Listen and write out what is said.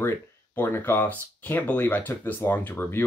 Bortnikoffs. Can't believe I took this long to review